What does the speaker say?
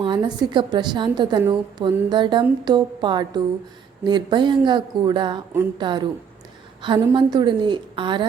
మానసిక ప్రశాంతతను పొందడంతో పాటు నిర్భయంగా కూడా ఉంటారు. హనుమంతుడిని.